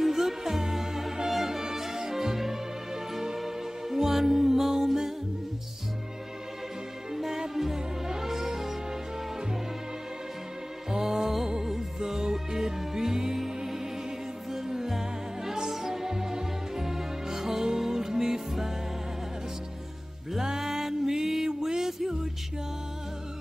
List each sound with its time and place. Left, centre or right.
0.0 s music: centre
7.1 s music: centre
10.9 s music: centre
20.4 s music: centre